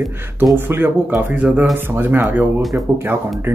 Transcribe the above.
तो होपफुली आपको काफ़ी ज़्यादा समझ में आ गया होगा कि आपको क्या कंटेंट।